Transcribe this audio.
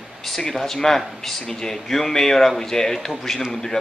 Piece기도 하지만 이 piece는 이제 뉴욕 mayor라고 이제 alto 부시는 분들이라.